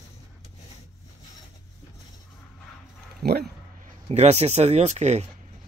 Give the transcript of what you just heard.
Bueno, gracias a Dios que